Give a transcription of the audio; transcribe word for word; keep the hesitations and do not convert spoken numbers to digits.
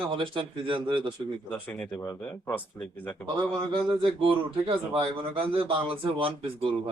Holstein Friesian ধরে দর্শক নিতে পারবে। দর্শক নিতে পারবে, ক্রস ফ্লিক যাকে তবে মনে করেন যে গরু, ঠিক আছে ভাই, মনে করেন যে বাংলাদেশের ওয়ান পিস গরু ভাই।